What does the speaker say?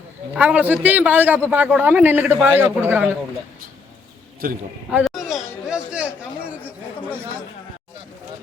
அவங்கள சுற்றியும் பாதுகாப்பு பார்க்க விடாம நின்றுக்கிட்டு பாதுகாப்பு கொடுக்குறாங்க. சரிங்க. அது.